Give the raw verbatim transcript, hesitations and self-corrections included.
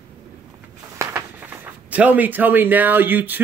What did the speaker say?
Tell me, tell me now, you two.